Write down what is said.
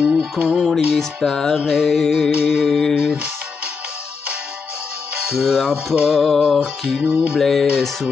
Ou qu'on disparaisse. Peu importe qui nous blesse.